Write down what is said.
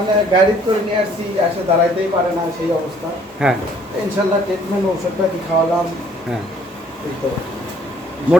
মানে গাড়ি করে নিয়ে আসছি, এসে দাঁড়াইতেই পারে না, সেই অবস্থা। হ্যাঁ। ইনশাল্লাহ ট্রিটমেন্ট ওষুধটা কি খাওয়ালাম। হ্যাঁ। এই তো।